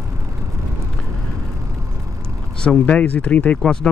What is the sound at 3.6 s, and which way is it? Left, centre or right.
Speech, centre.